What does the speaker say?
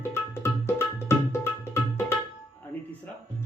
आणि तिसरा.